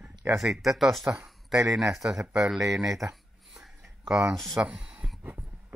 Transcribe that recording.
Ja sitten tosta telineestä se pöllii niitä kanssa.